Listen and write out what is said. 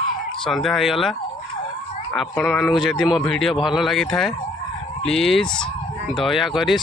ସନ୍ଧ୍ୟା ହେଇଗଲା। ଆପଣମାନଙ୍କୁ ଯଦି ମୋ ଭିଡ଼ିଓ ଭଲ ଲାଗିଥାଏ, ପ୍ଲିଜ୍ ଦୟାକରି।